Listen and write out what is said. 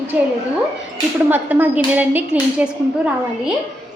చేయలేదు. ఇప్పుడు మొత్తం ఆ గిన్నెలన్నీ క్లీన్ చేసుకుంటూ రావాలి.